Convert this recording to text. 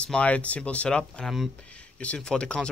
My simple setup, and I'm using for the concert.